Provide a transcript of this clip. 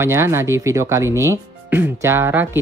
Nah, di video kali ini cara